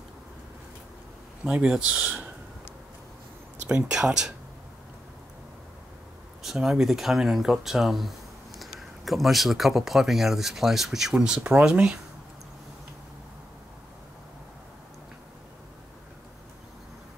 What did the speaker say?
Maybe it's been cut. So maybe they come in and got most of the copper piping out of this place, which wouldn't surprise me.